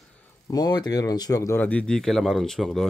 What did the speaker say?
Mawi takin a rawn chhuak dawn a, DDK lamah a rawn chhuak dawn.